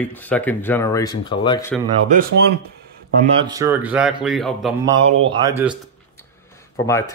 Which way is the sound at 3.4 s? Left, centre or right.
Centre.